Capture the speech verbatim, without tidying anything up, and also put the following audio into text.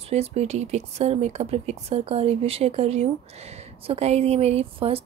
Swiss Beauty fixer makeup fixer का review share कर रही हूँ। सो गाइस, ये मेरी फर्स्ट।